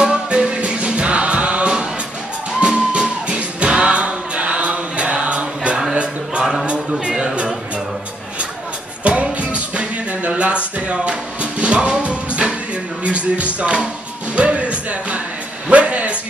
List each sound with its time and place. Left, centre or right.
0.1 s music: right
6.9 s music: centre
9.0 s music: right
15.7 s a sound: right